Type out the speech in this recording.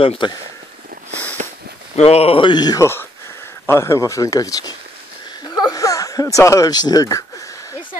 Tutaj. Ojo, ale masz rękawiczki. Całe w śniegu. Jeszcze.